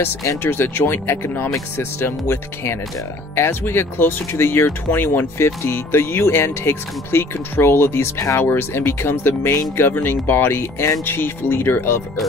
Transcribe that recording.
enters a joint economic system with Canada. As we get closer to the year 2150, the UN takes complete control of these powers and becomes the main governing body and chief leader of Earth.